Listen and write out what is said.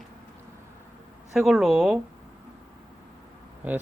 새 걸로.